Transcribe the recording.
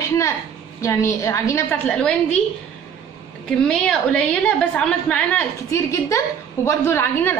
إحنا يعني العجينة بتاعت الألوان دي كمية قليله بس عملت معانا كتير جدا، وبرده العجينة.